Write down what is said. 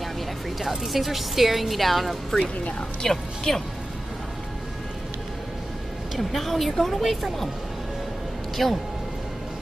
At me and I freaked out. These things are staring me down. I'm freaking out. Get him, get him. Get him. No, you're going away from him. Kill him.